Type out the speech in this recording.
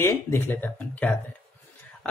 ये देख लेते हैं अपन क्या आता है।